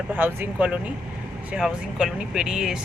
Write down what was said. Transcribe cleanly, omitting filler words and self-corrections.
Housing colony, সে housing colony পেরিয়ে এসে।